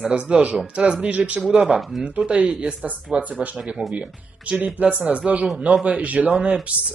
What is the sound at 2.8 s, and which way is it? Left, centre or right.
A man's voice, right.